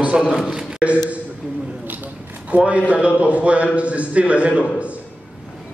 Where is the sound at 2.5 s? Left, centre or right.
Right.